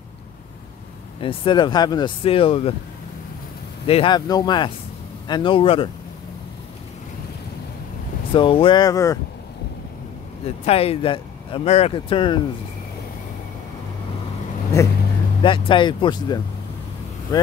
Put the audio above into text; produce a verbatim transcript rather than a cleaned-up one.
Instead of having a sail, they have no mast and no rudder. So wherever the tide that America turns, that tide pushes them.